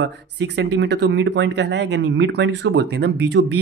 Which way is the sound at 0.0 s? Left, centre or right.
Right.